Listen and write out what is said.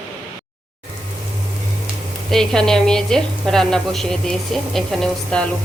তো এখানে আমি এই যে রান্না বসিয়ে দিয়েছি। এখানে উস্তা আলু।